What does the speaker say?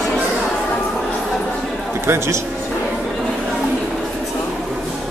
Ty kręcisz?